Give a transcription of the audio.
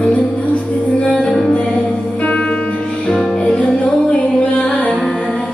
I'm in love with another man, and I know ain't right.